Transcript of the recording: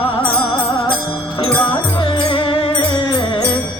जीवाचे.